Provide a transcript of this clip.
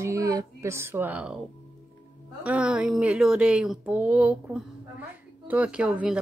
Dia, pessoal. Ai, melhorei um pouco. Tô aqui ouvindo a